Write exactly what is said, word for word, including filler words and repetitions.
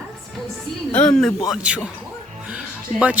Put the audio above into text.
А не бачу. Бачу.